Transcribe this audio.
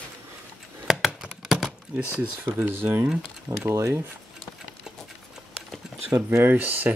This is for the zoom, I believe. It's got various